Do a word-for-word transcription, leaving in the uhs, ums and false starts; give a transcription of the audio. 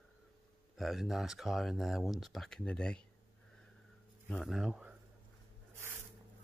That was a nice car in there once back in the day. Not now.